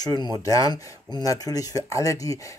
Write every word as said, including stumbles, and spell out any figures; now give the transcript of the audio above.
Schön modern und natürlich für alle, die